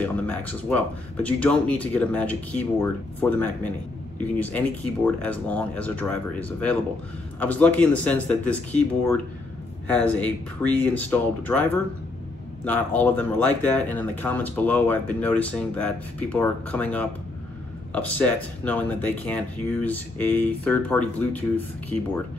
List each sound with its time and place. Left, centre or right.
0.0 s speech: centre
7.3 s speech: centre